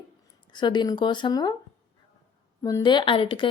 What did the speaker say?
So దీనికోసము ముందే అరటికాయ.